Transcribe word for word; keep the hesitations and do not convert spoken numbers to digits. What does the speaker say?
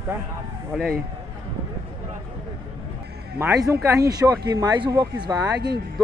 Tá? Olha aí. Mais um carrinho show aqui, mais um Volkswagen.